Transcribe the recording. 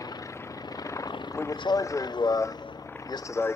We were trying to, yesterday,